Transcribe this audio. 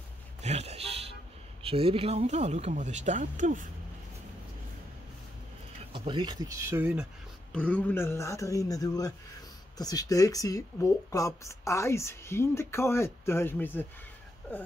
Ja, das ist schon ewig lang da. Schau mal, der Staub drauf. Aber richtig schöne braune Leder innen durch. Das war der, der, glaube ich, eins hinten hatte. Da hast du müssen,